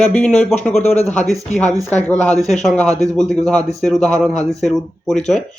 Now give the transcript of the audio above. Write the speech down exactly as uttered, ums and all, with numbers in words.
বিভিন্ন প্রশ্ন করতে পারে যে হাদিস কি, হাদিস কাকে বলে, হাদিসের সংজ্ঞা, হাদিস বলতে কি, হাদিসের উদাহরণ, হাদিসের পরিচয়।